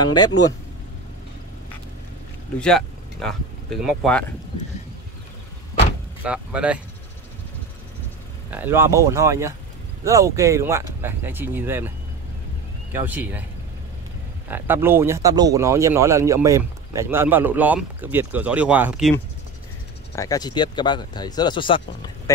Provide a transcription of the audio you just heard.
Đét luôn. Đúng chưa? Đó, từ móc khóa. Đó, vào đây. Đấy, loa bầu hòn hoi nhá. Rất là ok đúng không ạ? Đây, anh chị nhìn xem này. Keo chỉ này. Đấy, táp lô nhá, táp lô của nó như em nói là nhựa mềm. Này, chúng ta ấn vào lỗ lõm, cửa việt, cửa gió điều hòa, hợp kim. Đấy, các chi tiết các bác thấy rất là xuất sắc.